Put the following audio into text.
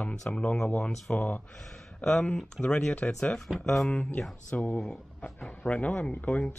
some longer ones for the radiator itself. Yeah, so right now I'm going